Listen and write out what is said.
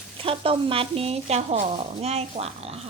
ข้าวต้มมัดนี้จะห่อง่ายกว่านะคะ